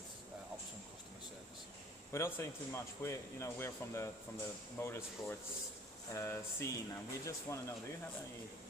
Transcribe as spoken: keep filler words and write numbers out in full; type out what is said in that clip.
Uh, optimum customer service. Without saying too much, we you know we're from the from the motorsports uh, scene, and we just want to know: do you have any?